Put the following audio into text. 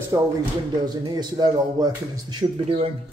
All these windows in here, so they're all working as they should be doing.